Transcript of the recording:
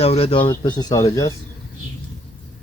Yavruya devam etmesini sağlayacağız.